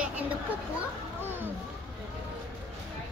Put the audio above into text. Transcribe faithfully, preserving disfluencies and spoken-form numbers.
And the poo.